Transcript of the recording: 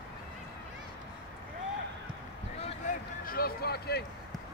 Yours, Clarky.